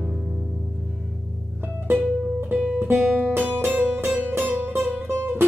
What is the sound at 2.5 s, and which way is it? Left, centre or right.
Guitar, right.